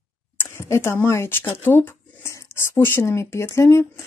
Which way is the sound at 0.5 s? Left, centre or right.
Left.